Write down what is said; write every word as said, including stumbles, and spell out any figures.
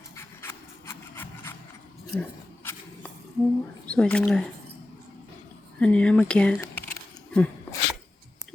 โอ้สวยจังเลย อันนี้เมื่อกี้